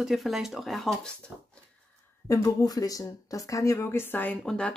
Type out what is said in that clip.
Du dir vielleicht auch erhoffst im Beruflichen. Das kann hier wirklich sein. Und